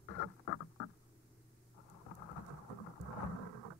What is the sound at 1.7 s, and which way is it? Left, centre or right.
Thunder, left.